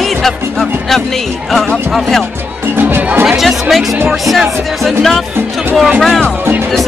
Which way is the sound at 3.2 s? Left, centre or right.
Centre.